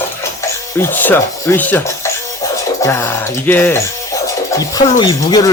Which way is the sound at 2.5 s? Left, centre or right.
Centre.